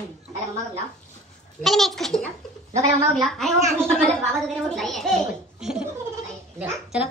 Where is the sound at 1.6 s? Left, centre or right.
Centre.